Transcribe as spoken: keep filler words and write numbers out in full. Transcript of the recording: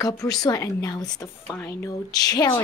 Copper Swan, and now it's the final challenge.